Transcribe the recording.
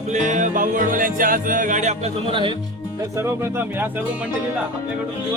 आपले बाबू वडवल यांची आज गाडी आपल्या समोर आहे. तर सर्वप्रथम या सर्व मंडळीला आपल्याकडून.